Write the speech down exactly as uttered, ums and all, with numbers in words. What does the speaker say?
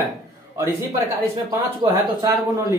और इसी प्रकार इसमें पांच गो है तो चार गो नौ।